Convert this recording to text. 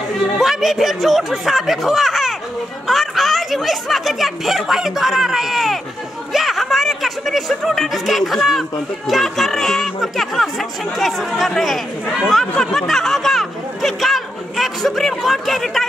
वो भी फिर झूठ साबित हुआ है और आज इस वक्त ये फिर वही दोहरा रहे हैं। ये हमारे कश्मीरी स्टूडेंट्स के खिलाफ क्या कर रहे हैं, उनके खिलाफ सेडिशन केसेस कर रहे हैं। आपको पता होगा कि कल एक सुप्रीम कोर्ट के रिटायर्ड।